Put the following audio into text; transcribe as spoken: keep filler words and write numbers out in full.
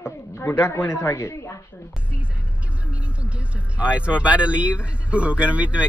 We're not going to Target. Actually. All right, so we're about to leave. We're gonna meet them at